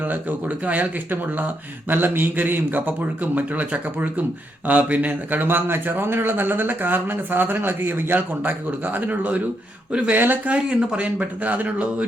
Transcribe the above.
കൊടുക്കുക. അയാൾക്ക് ഇഷ്ടമുള്ള നല്ല മീൻകറിയും കപ്പപ്പുഴുക്കും മറ്റുള്ള ചക്കപ്പുഴുക്കും പിന്നെ കടുമാങ്ങ അച്ചാറും അങ്ങനെയുള്ള നല്ല നല്ല സാധനങ്ങളൊക്കെ ഇയാൾക്ക് ഉണ്ടാക്കി കൊടുക്കുക. അതിനുള്ള ഒരു വേലക്കാരി എന്ന് പറയാൻ പറ്റത്തില്ല, അതിനുള്ള ഒരു